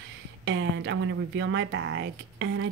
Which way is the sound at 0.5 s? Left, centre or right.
Right.